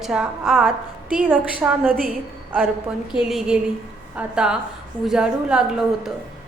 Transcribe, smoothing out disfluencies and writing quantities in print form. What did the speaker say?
आत ती रक्षा नदीत अर्पण केली गेली. आता उजाडू लागलं होतं.